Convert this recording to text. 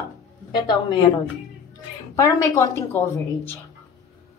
Ito ang meron. Parang may konting coverage.